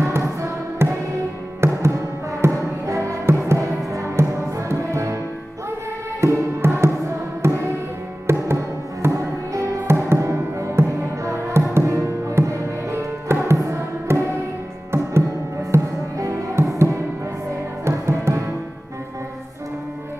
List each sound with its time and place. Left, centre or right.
0.0 s music: right
6.2 s music: right
9.1 s music: right
9.8 s music: right
15.7 s music: right